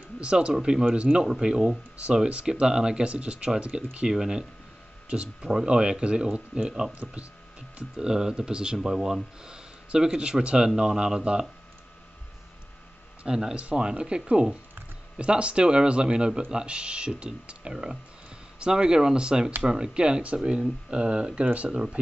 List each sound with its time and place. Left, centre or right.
0.2 s speech: right
1.2 s speech: centre
13.2 s speech: centre